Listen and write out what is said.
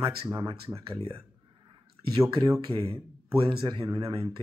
Máxima, máxima calidad. Y yo creo que pueden ser genuinamente.